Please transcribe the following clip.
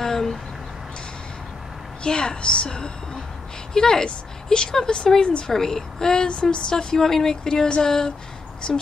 Yeah, so you guys, you should come up with some reasons for me. Some stuff you want me to make videos of, some